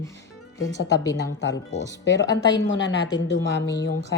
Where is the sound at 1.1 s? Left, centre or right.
Left.